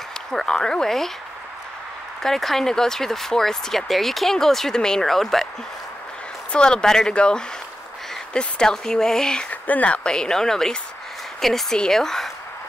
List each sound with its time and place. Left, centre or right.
0.3 s speech: centre
2.2 s speech: centre
6.5 s speech: centre
9.5 s speech: left
10.0 s speech: centre